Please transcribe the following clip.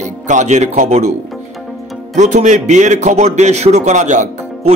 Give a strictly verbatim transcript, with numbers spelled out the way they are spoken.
কাজের খবরও। প্রথমে বিয়ের খবর দিয়ে শুরু করা যাক।